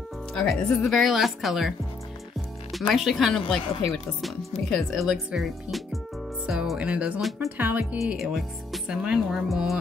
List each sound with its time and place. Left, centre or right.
0.5 s speech: centre
2.7 s speech: centre; by 8.0 s right
8.2 s speech: centre